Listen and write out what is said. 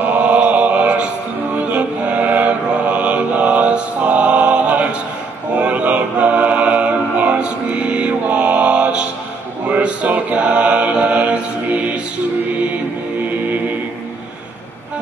Through the perilous fight, o'er the ramparts we watched were so gallantly streaming.